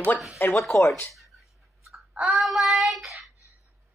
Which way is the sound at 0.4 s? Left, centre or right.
Left.